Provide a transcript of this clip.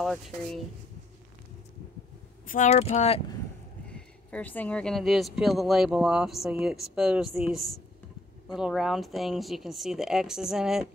Dollar Tree flower pot. First thing we're going to do is peel the label off so you expose these little round things. You can see the X's in it.